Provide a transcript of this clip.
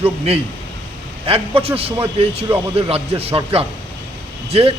নেই। এক বছর সময় পেয়েছিল আমাদের রাজ্যের সরকার যে।